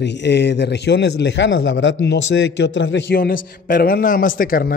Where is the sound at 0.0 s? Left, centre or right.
Left.